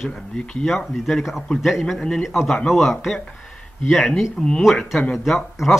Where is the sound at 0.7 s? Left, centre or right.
Centre.